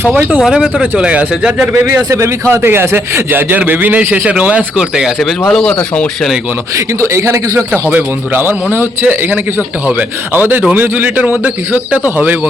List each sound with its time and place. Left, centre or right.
0.1 s a man's voice: centre
0.4 s speech: centre
0.8 s a man's voice: centre
1.6 s a man's voice: right; by 5.1 s centre
5.5 s speech: centre
6.7 s a man's voice: right
7.7 s a man's voice: right